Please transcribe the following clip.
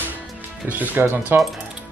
This just goes on top.